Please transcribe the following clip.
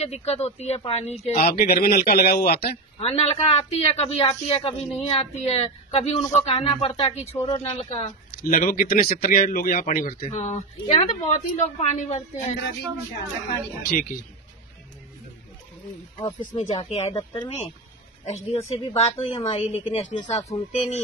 दिक्कत होती है पानी के। आपके घर में नलका लगा हुआ आता है? हाँ, नलका आती है, कभी आती है कभी नहीं आती है। कभी उनको कहना पड़ता है कि छोड़ो नलका। लगभग कितने क्षेत्र के लोग यहाँ पानी भरते हैं? हाँ, यहाँ तो बहुत ही लोग पानी भरते हैं। ठीक है। ऑफिस में जाके आए, दफ्तर में एसडीओ से भी बात हुई हमारी, लेकिन एसडीओ साहब सुनते नहीं।